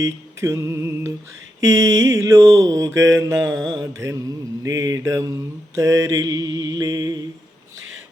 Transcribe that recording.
ഈ ലോകനാഥൻ ഇടം തരില്ലേ?